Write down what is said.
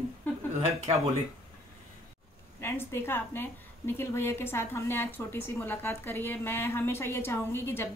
क्या बोले। फ्रेंड्स, देखा आपने, निखिल भैया के साथ हमने आज छोटी सी मुलाकात करी है। मैं हमेशा ये चाहूँगी कि जब